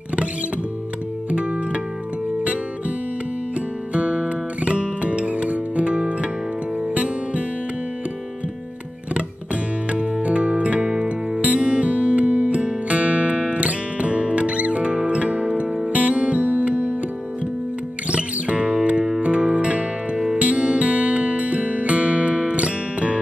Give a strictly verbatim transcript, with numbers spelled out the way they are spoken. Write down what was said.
(no speech)